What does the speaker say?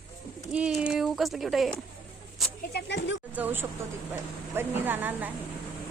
येऊ, कसलं क्यूट आहे. जाऊ शकतो तिथपर्यंत, पण मी जाणार नाही.